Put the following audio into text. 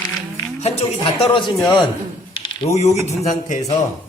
한쪽이 다 떨어지면 여기 둔 상태에서.